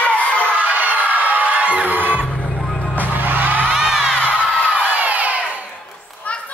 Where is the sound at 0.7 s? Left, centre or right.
Right.